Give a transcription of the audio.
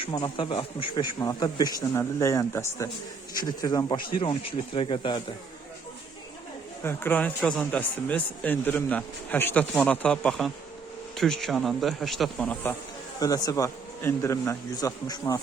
Manata və 65 manata 5 dənəli ləyən dəsti. 2 litrdən başlayır, 12 litrə qədərdir. Və qranit qazan dəstimiz endirimlə 80 manata, baxın, Türkiyənindir, 80 manata. Beləsi var endirimlə 160 manata.